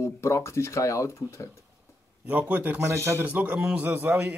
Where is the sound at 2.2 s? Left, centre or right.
Right.